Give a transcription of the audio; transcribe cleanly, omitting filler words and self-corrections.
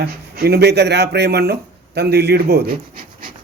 ಇನ್ನು ಬೇಕಾದರೆ ಆ ಫ್ರೇಮನ್ನು ತಂದು ಇಲ್ಲಿ ಇಡ್ಬೋದು.